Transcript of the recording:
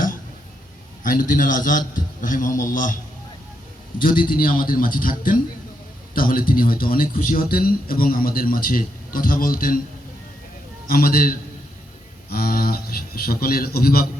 আইনুদ্দিন আল আজাদ রাহিমাহুল্লাহ যদি তিনি আমাদের মাঝে থাকতেন তাহলে তিনি হয়তো অনেক খুশি হতেন এবং আমাদের মাঝে কথা বলতেন। আমাদের সকলের অভিভাবক।